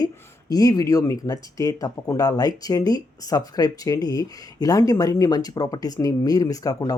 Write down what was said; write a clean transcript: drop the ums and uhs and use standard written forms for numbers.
ఈ వీడియో మీకు నచ్చితే తప్పకుండా లైక్ చేయండి, సబ్స్క్రైబ్ చేయండి. ఇలాంటి మరిన్ని మంచి ప్రాపర్టీస్ని మీరు మిస్ కాకుండా.